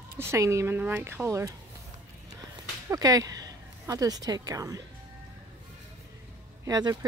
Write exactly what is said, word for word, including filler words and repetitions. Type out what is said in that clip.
This ain't even the right color. Okay, I'll just take, um, yeah, they're pretty.